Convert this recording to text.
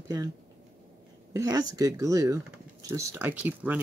Pen. It has good glue. Just I keep running.